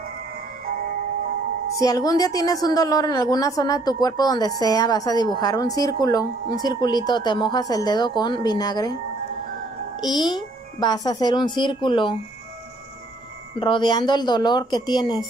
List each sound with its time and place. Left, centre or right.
1.8 s a woman's voice: centre
10.0 s a woman's voice: centre
13.6 s a woman's voice: centre